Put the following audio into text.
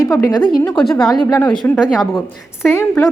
அப்படிங்கிறது இன்னும் கொஞ்சம் வேல்யூபிளான விஷயம்ன்றது ஞாபகம். சேம்பில்.